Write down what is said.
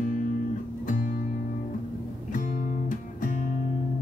(no speech)